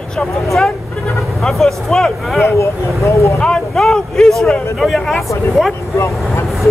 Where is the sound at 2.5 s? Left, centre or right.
Left.